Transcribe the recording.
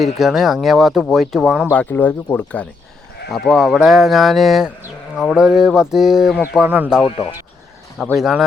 ഇരിക്കുകയാണ്. അങ്ങേ ഭാഗത്ത് പോയിട്ട് വേണം ബാക്കിയുള്ളവർക്ക് കൊടുക്കാൻ. അപ്പോൾ അവിടെ ഞാൻ അവിടെ ഒരു 10-30 എണ്ണം ഉണ്ടാവും കേട്ടോ. അപ്പോൾ ഇതാണ്.